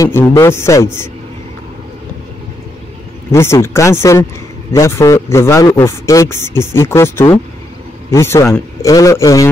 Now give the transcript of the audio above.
In both sides. This will cancel. Therefore, the value of x is equals to this one, ln.